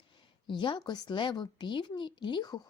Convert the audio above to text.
Якось лев опівдні ліг у